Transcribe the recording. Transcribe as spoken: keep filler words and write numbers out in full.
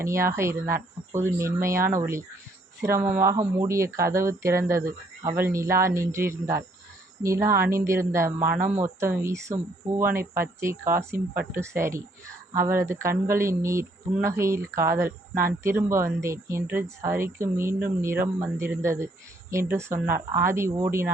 தனியாக இருந்தான். அப்போது மென்மையான ஒலி. சிரமமாக மூடிய கதவு திறந்தது. அவள் நிலா நின்றிருந்தாள். நிலா அணிந்திருந்த மணம் மொத்தம் வீசும் பூவாடைப் பச்சை காசிம் பட்டு சாரி. அவளது கண்களில் நீர். புன்னகையில் காதல். நான் திரும்ப வந்தேன் என்று சாரிக்கு மீண்டும் நிறம் வந்திருந்தது என்று சொன்னாள். ஆதி ஓடினான்.